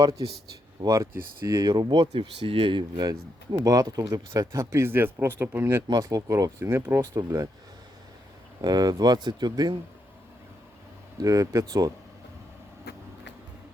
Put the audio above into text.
Вартість цієї роботи, всієї, блядь, ну, багато хто буде писати, та піздець, просто поміняти масло в коробці. Не просто, блядь. 21 500.